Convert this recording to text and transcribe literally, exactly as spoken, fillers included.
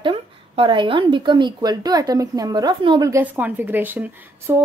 Atom or ion become equal to atomic number of noble gas configuration. So.